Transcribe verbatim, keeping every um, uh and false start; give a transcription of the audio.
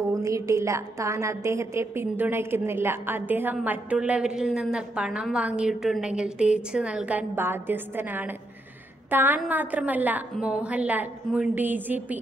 തോന്നിയിട്ടില്ല. താൻ അദ്ദേഹത്തെ പിന്തുണയ്ക്കുന്നില്ല. അദ്ദേഹം മറ്റുള്ളവരിൽ നിന്ന് പണം വാങ്ങിയിട്ടുണ്ടെങ്കിൽ തിരിച്ചു നൽകാൻ ബാധ്യസ്ഥനാണ്. താൻ മാത്രമല്ല, മോഹൻലാൽ, മുൻ ഡിജിപി.